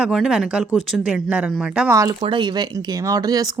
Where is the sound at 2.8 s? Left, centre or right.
Right.